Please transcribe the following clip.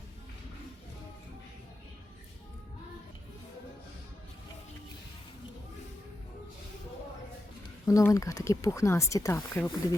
У новинках такі пухнасті тапки, ви подивіться.